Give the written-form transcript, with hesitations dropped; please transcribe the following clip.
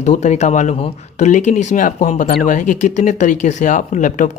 दो तरीका मालूम हो तो, लेकिन इसमें आपको हम बताने वाले हैं कि कितने तरीके से आप लैपटॉप।